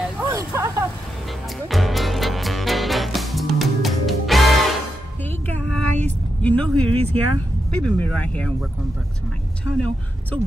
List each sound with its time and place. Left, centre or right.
0.0 s snake: centre
1.7 s music: centre
5.2 s vehicle: centre
7.0 s speech: right
7.8 s speech: centre
9.8 s speech: centre